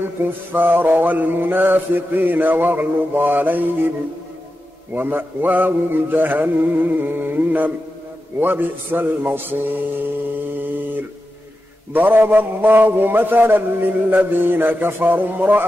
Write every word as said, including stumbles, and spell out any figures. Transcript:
الْكُفَّارَ وَالْمُنَافِقِينَ وَاغْلُظْ عَلَيْهِمْ ۚ وَمَأْوَاهُمْ جَهَنَّمُ ۖ وَبِئْسَ الْمَصِيرُ. ضَرَبَ اللَّهُ مَثَلًا لِّلَّذِينَ كَفَرُوا امْرَأَ.